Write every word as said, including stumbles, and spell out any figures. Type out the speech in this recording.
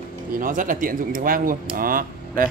Thì nó rất là tiện dụng cho các bác luôn. Đó, đây.